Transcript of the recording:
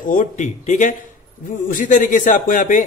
ठीक है। उसी तरीके से आपको यहाँ पे।